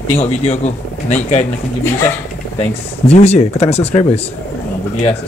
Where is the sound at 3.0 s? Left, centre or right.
Left.